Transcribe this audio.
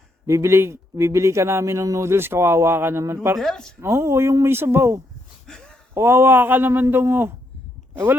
Bibili ka namin ng noodles, kawawa ka naman. Noodles? Oo, yung may sabaw. Kawawa ka naman dong, oh. Eh, wala.